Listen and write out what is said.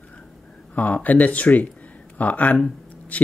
啊，NH3 啊，氨。